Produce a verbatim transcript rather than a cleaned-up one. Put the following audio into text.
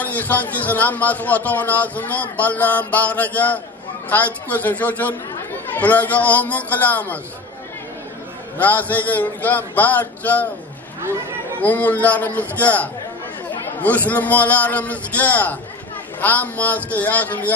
Inson kelsin, hammasi ota-onasini bolalarni bag'riga qaytib kelsin. Shuning uchun ularga omin qilamiz. Rossiyaga yurgan barcha mo'minlarimizga, musulmonlarimizga hammasiga yaxshi.